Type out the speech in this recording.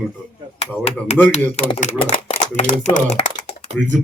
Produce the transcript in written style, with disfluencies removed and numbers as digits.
ఉంటారు. కాబట్టి అందరికీ చేస్తామని చెప్పి కూడా తెలియజేస్తూ ఆ బ్రిడ్జ్.